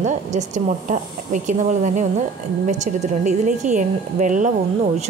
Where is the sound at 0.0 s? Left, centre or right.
Right.